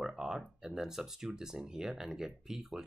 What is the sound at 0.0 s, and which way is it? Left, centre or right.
Speech, centre.